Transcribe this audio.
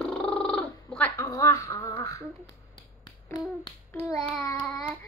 Bukan ah.